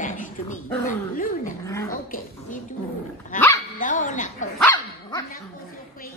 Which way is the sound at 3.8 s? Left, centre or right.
Left.